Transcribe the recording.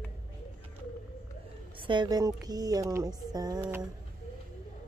70 ang isa.